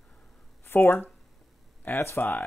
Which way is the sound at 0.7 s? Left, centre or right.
Left.